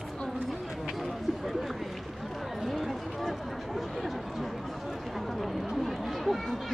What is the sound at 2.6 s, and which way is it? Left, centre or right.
Speech, centre.